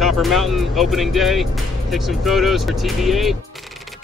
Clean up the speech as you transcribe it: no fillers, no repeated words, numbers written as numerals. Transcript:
Copper Mountain opening day. Take some photos for TV8.